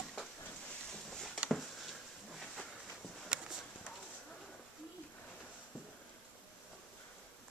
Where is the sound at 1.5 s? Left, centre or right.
Centre.